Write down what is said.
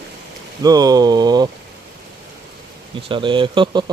Loh. Ngisore.